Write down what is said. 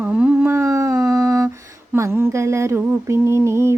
అమ్మా, మంగళ రూపిణి.